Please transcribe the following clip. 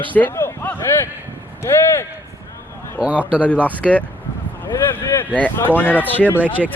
Geçti. O noktada bir baskı. Ve korner atışı Blackjack.